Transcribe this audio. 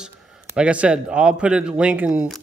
Like I said, I'll put a link in.